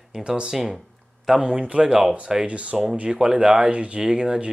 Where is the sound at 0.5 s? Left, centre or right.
Centre.